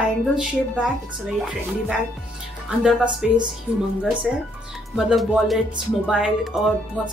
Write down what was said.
Triangle shape bag, it's a very trendy bag. अंदर का space humongous है, मतलब वॉलेट्स, मोबाइल और बहुत।